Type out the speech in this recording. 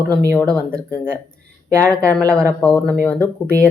பௌர்ணமியோடு வந்திருக்குங்க. வியாழக்கிழமையில் வர பௌர்ணமி வந்து குபேர.